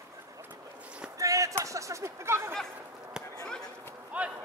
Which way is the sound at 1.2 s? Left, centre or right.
Right.